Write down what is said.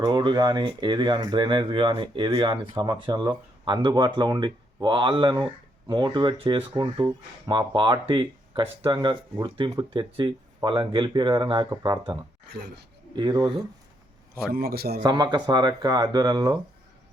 Road కానీ ఏది కానీ డ్రైనేజ్ కానీ ఏది కానీ సమక్షంలో అందుబాటులో ఉండి వాళ్ళను మోటివేట్ చేసుకుంటూ మా పార్టీ ఖచ్చితంగా గుర్తింపు తెచ్చి వాళ్ళని గెలిపించగలరని నా యొక్క ప్రార్థన. ఈరోజు సమ్మక్క సారక్క ఆధ్వర్యంలో.